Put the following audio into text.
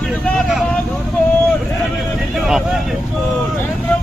ആ.